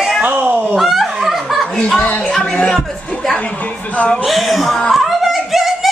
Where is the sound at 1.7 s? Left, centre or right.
Centre.